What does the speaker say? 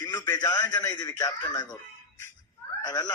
ಇನ್ನು ಬೇಜಾನ್ ಜನ ಇದೀವಿ ಕ್ಯಾಪ್ಟನ್ ಆಗೋರು ನಾವೆಲ್ಲ.